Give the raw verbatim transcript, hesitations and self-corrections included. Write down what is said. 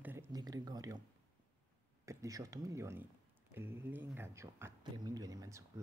Di Gregorio per diciotto milioni e l'ingaggio a tre milioni e mezzo.